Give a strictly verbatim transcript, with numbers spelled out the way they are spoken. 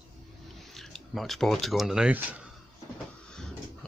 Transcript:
Matchboard to go underneath.